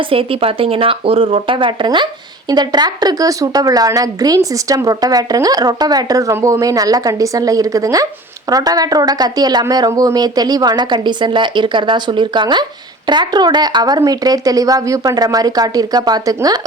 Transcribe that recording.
சேர்த்தி பார்த்தீங்கன்னா ஒரு ரொட்டவேட்டருங்க. இந்த டிராக்டருக்கு சூட்டபிளான க்ரீன் சிஸ்டம் ரொட்டவேட்டருங்க. ரொட்டவேட்டர் ரொம்பவுமே நல்ல கண்டிஷனில் இருக்குதுங்க. ரொட்டவேட்டரோட கத்தி எல்லாமே ரொம்பவுமே தெளிவான கண்டிஷனில் இருக்கிறதா சொல்லியிருக்காங்க. டிராக்டரோட அவர் மீட்டரே தெளிவாக வியூ பண்ணுற மாதிரி காட்டியிருக்க பார்த்துக்குங்க.